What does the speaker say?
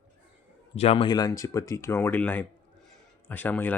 ज्या महिलांचे पती किंवा वडील नाहीत अशा महिला.